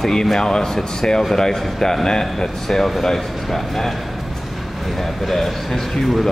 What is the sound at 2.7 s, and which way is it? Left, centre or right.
Speech, centre.